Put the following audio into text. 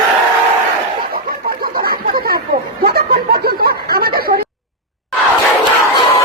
ততক্ষণ পর্যন্ত রাজপথে থাকবো যতক্ষণ পর্যন্ত আমাদের শরীর।